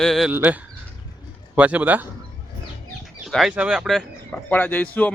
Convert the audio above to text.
લે છે બધા. ગાઈસ, હવે આપણે પગપાળા જઈશું.